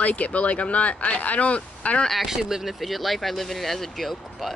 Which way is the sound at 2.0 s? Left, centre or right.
Centre.